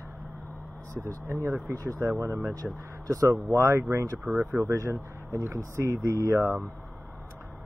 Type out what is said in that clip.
Let's see if there's any other features that I want to mention. Just a wide range of peripheral vision, and you can see the